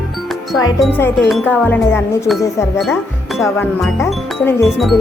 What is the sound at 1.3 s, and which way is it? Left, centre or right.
Speech, centre.